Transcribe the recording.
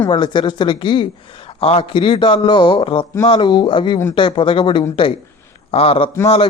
వాళ్ళ శిరస్సులకి. ఆ కిరీటాల్లో రత్నాలు అవి ఉంటాయి, పొదగబడి ఉంటాయి. ఆ రత్నాలు.